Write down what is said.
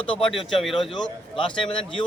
తో పాటు వచ్చాము ఈరోజు. లాస్ట్ టైం ఏంటంటే జీవో.